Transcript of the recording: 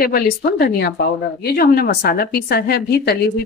Table spoon धनिया powder. ये जो हमने मसाला पीसा है अभी तली हुई।